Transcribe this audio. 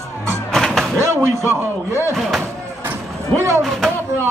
There we go, yeah. We on the bump ride.